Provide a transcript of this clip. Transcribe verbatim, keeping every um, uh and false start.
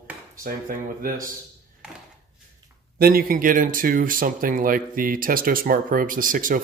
Same thing with this. Then you can get into something like the Testo Smart Probes, the six oh